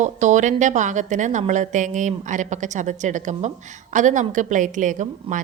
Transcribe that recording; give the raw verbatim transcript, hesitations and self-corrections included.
തോരന്റെ പാകത്തിന് നമ്മൾ തേങ്ങയും അരപ്പൊക്കെ ചതച്ചെടുക്കുമ്പം അത് നമുക്ക് പ്ലേറ്റിലേക്കും മാറ്റി.